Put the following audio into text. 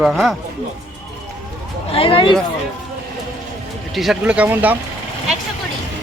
হ্যাঁ, টি শার্টগুলো কেমন দাম? 120।